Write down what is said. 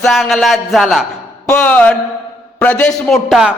चांगलाच झाला, पण प्रदेश मोठा.